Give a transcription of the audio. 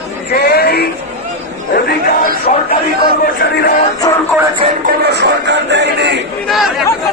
যেই অধিকার সরকারি কর্মচারীরা অর্জন করেছেন, কোন সরকার দেয়নি।